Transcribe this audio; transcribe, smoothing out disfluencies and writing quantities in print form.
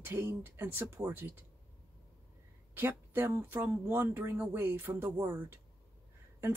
Maintained and supported, kept them from wandering away from the Word, and.